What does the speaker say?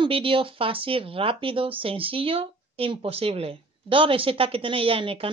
Un vídeo fácil, rápido, sencillo, imposible. Dos recetas que tenéis ya en el canal.